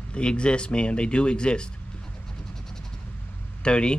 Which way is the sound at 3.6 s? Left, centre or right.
Left.